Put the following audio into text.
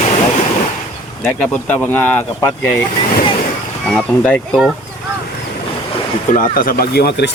Dike na punta mga kapat kay ang atong dike to. Kulata sa bagyo nga.